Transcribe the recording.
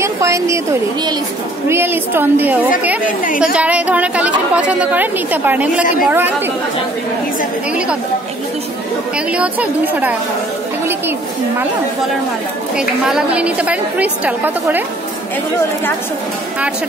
Coin দিয়ে তৈরি, real stone দিয়ে। ওকে, তো যারা এই ধরনের কালেকশন পছন্দ করেন নিতে পারেন। এগুলো কি বড় আংটি? এগুলি কত? এগুলি হচ্ছে 200 টাকা করে। এগুলি কি মালা? গলার মালা। এই যে মালাগুলি নিতে পারেন, ক্রিস্টাল। কত করে? এগুলো হলো 800। 800।